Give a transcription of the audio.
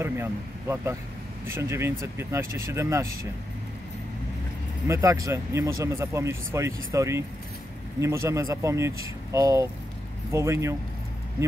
Ormian w latach 1915-17. My także nie możemy zapomnieć o swojej historii, nie możemy zapomnieć o Wołyniu, nie